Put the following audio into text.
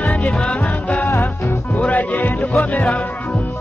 Yandi mahanga uragenda ukomera.